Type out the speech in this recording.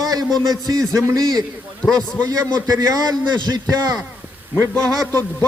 Дбаємо на цій землі про своє матеріальне життя. Ми багато дбаємо.